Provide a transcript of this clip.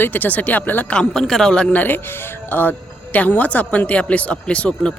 त्याच्यासाठी आपल्याला काम पण करावं लागणार आहे. तेव्हाच आपण ते आपले आपले स्वप्न.